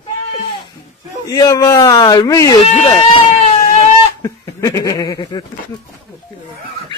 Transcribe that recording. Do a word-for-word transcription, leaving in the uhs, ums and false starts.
يا باي ميت.